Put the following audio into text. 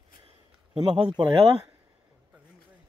Es más fácil por allá, ¿da?